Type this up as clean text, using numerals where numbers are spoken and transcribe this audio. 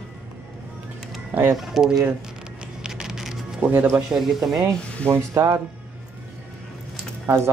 Aí a correia da baixaria também, bom estado. As